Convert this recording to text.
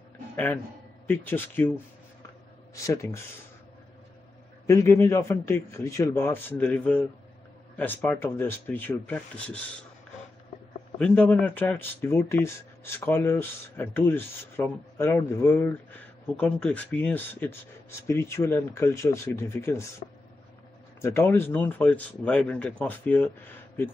and picturesque settings. Pilgrims often take ritual baths in the river as part of their spiritual practices. Vrindavan attracts devotees, scholars, and tourists from around the world who come to experience its spiritual and cultural significance. The town is known for its vibrant atmosphere with